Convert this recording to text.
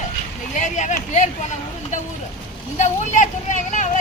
இந்த ஏரியாவே பேர் போன ஊர் இந்த ஊர். இந்த ஊர்லயே சொல்றாங்கன்னா.